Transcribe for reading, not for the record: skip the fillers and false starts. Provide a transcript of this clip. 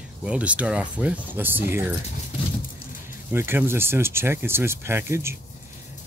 Well, to start off with, let's see here. When it comes to stimulus check and stimulus package,